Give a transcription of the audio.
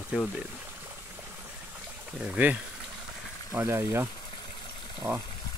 Cortei o dedo. Quer ver? Olha aí, ó. Ó.